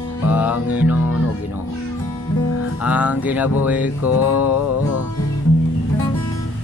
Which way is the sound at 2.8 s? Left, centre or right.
Centre.